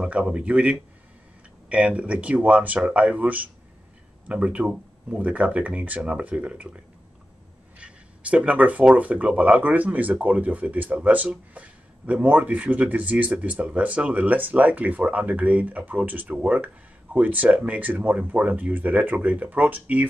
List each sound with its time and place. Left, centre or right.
0.0 s speech: right
7.8 s a sound: right
8.9 s speech: right